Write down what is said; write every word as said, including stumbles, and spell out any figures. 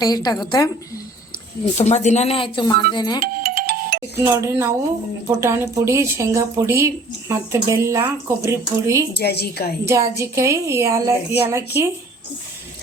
Taste ಆಗುತ್ತೆ. ತುಂಬ ದಿನನೇ ಆಯಿತು ಮಾಡ್ದೇನೆ. ಈಗ ನೋಡ್ರಿ, ನಾವು ಪುಟಾಣಿ ಪುಡಿ, ಶೇಂಗಾ ಪುಡಿ ಮತ್ತು ಬೆಲ್ಲ, ಕೊಬ್ಬರಿ ಪುಡಿ, ಜಾಜಿಕಾಯಿ, ಜಾಜಿಕಾಯಿ, ಏಲ ಏಲಕ್ಕಿ.